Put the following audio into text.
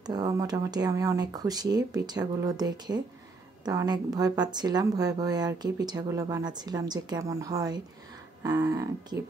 তো মোটামুটি আমি অনেক খুশি পিঠাগুলো দেখে। তো অনেক ভয় পাচ্ছিলাম, ভয়ে ভয়ে আর কি পিঠাগুলো বানাচ্ছিলাম যে কেমন হয়, কি।